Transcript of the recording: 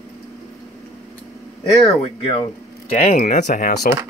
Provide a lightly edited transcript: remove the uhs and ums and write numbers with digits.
There we go. Dang, that's a hassle.